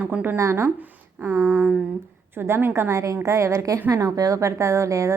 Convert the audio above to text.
అనుకుంటున్నాను. చూద్దాం ఇంకా మరి ఇంకా ఎవరికేమైనా ఉపయోగపడుతుందో లేదో.